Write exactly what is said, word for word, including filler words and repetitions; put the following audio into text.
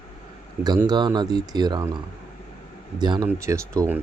గంగా నదీ తీరాన ధ్యానం చేస్తూ.